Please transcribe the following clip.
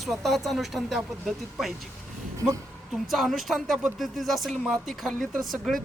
स्वतःच अनुष्ठान त्या पद्धतीत पाहिजे. मग तुमचं अनुष्ठान त्या पद्धतीचं असेल, माती खाल्ली तर सगळे.